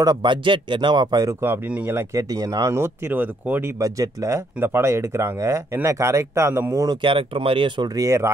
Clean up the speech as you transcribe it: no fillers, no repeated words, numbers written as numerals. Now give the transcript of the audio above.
Budget என்னவாப்பா இருக்கும் அப்படின்னு நீங்க எல்லாம் கேட்டீங்கன்னா 120 கோடி பட்ஜெட்ல இந்த படம் எடுக்கிறாங்க. என்ன கரெக்டா அந்த 3 கேரக்டர் மாதிரியே சொல்றியே,